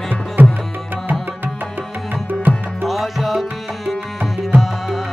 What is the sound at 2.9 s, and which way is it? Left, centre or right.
Music, centre.